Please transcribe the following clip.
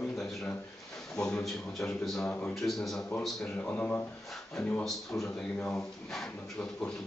Pamiętać, że modląc się chociażby za ojczyznę, za Polskę, że ona ma anioła stróża, tak jak miała na przykład Portugalia.